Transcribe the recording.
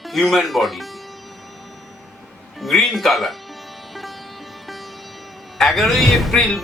Human body, green colour. 11ই April.